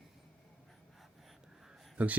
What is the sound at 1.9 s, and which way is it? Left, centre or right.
Speech, right.